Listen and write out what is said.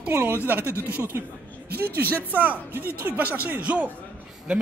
Con, on dit d'arrêter de toucher au truc. Je dis, tu jettes ça. Je dis, truc, va chercher. Joe.